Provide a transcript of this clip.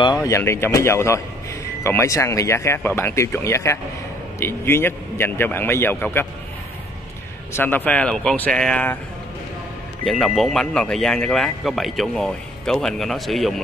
Có dành riêng cho máy dầu thôi. Còn máy xăng thì giá khác và bản tiêu chuẩn giá khác. Chỉ duy nhất dành cho bản máy dầu cao cấp. Santa Fe là một con xe dẫn động 4 bánh toàn thời gian nha các bác, có 7 chỗ ngồi. Cấu hình của nó sử dụng.